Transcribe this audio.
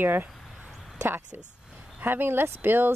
Your taxes. Having less bills.